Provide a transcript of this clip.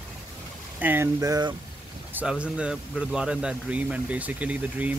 And so I was in the Gurudwara in that dream, and basically the dream